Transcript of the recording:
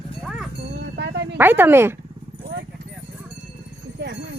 ไปไป ไปต่อแม่ แซ่บแห้ง